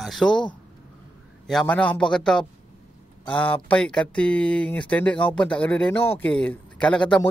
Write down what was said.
So yang mana hampa kata pipe cutting standard dengan open tak kena dyno, okey. Kalau kata.